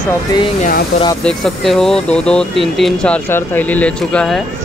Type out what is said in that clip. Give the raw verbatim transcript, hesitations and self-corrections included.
Shopping यहाँ पर आप देख सकते हो, दो दो तीन तीन चार चार थैली ले चुका है।